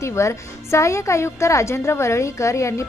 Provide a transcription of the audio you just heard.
वर सहाय्यक आयुक्त राजेंद्र वरळीकर यांनी.